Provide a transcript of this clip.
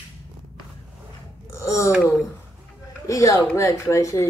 Oh, you got Rex right here.